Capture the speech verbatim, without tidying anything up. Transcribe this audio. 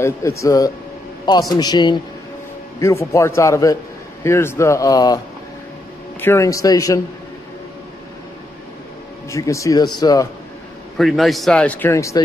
It, it's a awesome machine, beautiful parts out of it. Here's the uh, curing station. As you can see, this uh, pretty nice size curing station.